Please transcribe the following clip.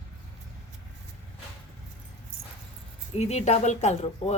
ఇది double colour.